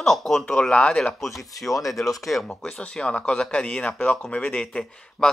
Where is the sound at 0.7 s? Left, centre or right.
Centre.